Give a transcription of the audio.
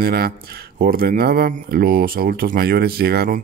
Manera ordenada, los adultos mayores llegaron.